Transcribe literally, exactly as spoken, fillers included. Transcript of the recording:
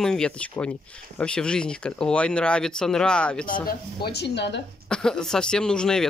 Им веточку они вообще в жизни. Ой, нравится, нравится. Надо, очень надо. Совсем нужная веточка.